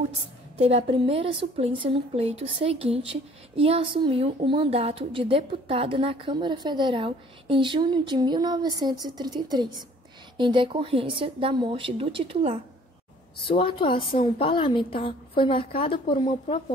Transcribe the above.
Teve a primeira suplência no pleito seguinte e assumiu o mandato de deputada na Câmara Federal em junho de 1933, em decorrência da morte do titular. Sua atuação parlamentar foi marcada por uma proposta.